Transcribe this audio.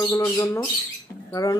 জন্য, কারণ।